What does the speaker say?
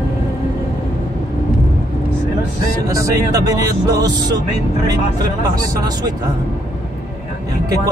Se la senta bene addosso mentre passa la sua età, e anche